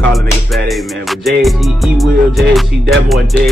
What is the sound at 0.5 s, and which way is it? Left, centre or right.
Music, centre.